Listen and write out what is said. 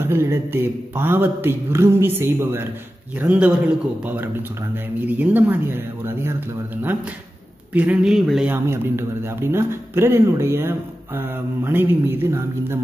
அவர்களிடத்தே பாவத்தை விரும்பி செய்பவர் இறந்தவர்களுக்கு ஒப்பாவர் அப்படின்னு சொல்கிறாங்க. இது எந்த மாதிரி ஒரு அதிகாரத்தில் வருதுன்னா பிறனில் விளையாமை அப்படின்ற வருது. அப்படின்னா பிறரினுடைய மனைவி மீது நாம் இந்த